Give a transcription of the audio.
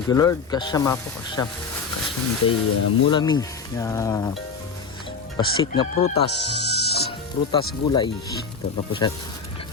Thank you, Lord. Kasyam, Apo, kasyam. Kasyam tay mula mi nga bassit nga prutas. Prutas gulay. Ito na po siya.